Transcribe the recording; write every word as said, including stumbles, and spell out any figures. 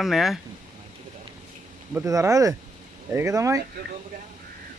ඈ. උඹට තරහද? ඒක තමයි.